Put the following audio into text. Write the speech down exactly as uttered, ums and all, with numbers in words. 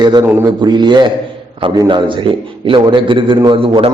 ஏதோன்னு ஒன்றுமே புரியலையே அப்படின்னாலும் சரி, இல்லை ஒரே கிறுகிறுன்னு வந்து உடம்பு.